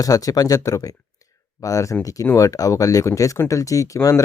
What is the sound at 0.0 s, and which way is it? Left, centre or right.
Speech, left.